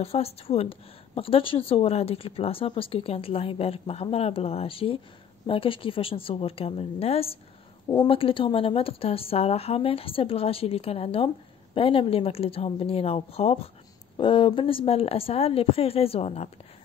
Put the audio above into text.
Fast food. ما قدرتش نصور هذيك البلاصة parce que كانت الله يبارك معمره بالغاشي، ما كاش كيفاش نصور كامل الناس. وماكلتهم أنا ما دقتها الصراحة، mais حسب الغاشي اللي كان عندهم باينة بلي ماكلتهم بنينه و propre. بالنسبة للاسعار، les prix raisonnables.